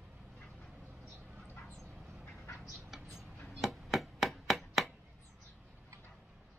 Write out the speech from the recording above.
(no speech)